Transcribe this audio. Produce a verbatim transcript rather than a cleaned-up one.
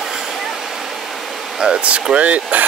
That's great.